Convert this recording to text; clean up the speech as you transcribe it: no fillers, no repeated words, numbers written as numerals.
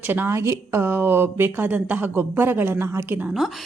ಚೆನ್ನಾಗಿ ಬೇಕಾದಂತಹ ಗೊಬ್ಬರಗಳನ್ನು ಹಾಕಿ ನಾನು.